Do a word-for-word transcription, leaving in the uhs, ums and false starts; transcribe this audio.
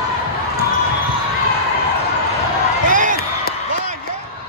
In! Line, yeah!